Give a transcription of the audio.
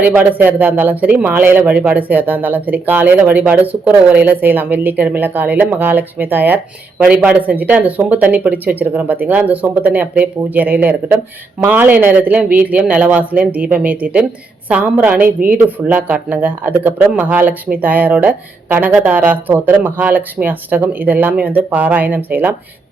வழிபாடு செய்கிறதா இருந்தாலும் சரி, மாலையில் வழிபாடு செய்கிறதா இருந்தாலும் சரி, காலையில் வழிபாடு சுக்கிர ஓரையில் செய்யலாம். வெள்ளிக்கிழமையில காலையில் மகாலட்சுமி தாயார் வழிபாடு செஞ்சுட்டு அந்த சொம்பு தண்ணி பிடிச்சி வச்சிருக்கிறோம் பார்த்தீங்களா, அந்த சொம்பு தண்ணி அப்படியே பூஜை அறையில் இருக்கட்டும். மாலை நேரத்துலையும் வீட்லேயும் நிலவாசலையும் தீபம் ஏற்றிட்டு சாம்பிராணி வீடு ஃபுல்லாக காட்டணுங்க. அதுக்கப்புறம் மகாலட்சுமி தாயாரோட கனகதாரா ஸ்தோத்திரம், மகாலட்சுமி அஷ்டகம் இதெல்லாமே வந்து பாராயணம் செய்யலாம்.